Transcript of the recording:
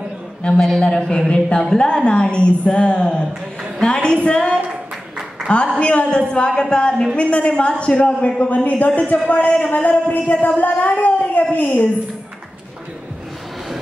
ನಮ್ಮೆಲ್ಲರ favourite tabla Nani sir. Nani sir, ಆತ್ಮೀಯವಾದ ಸ್ವಾಗತ. ನಿಮ್ಮಿಂದನೇ ಮಾತು ಶುರು ಆಗ್ಬೇಕು. ಬನ್ನಿ, ದೊಡ್ಡ ಚಪ್ಪಾಳೆ ನಮ್ಮೆಲ್ಲರ ಪ್ರೀತಿಯ ತಬ್ಲಾ ನಾಣಿ ಅವರಿಗೆ ಪ್ಲೀಸ್.